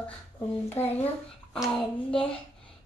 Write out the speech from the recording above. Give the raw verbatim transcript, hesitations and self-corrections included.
Bung and.